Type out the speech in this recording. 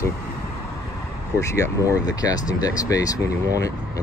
Of course, you got more of the casting deck space when you want it.